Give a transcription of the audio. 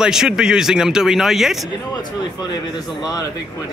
They should be using them. Do we know yet? You know what's really funny? I mean, there's a lot. I think when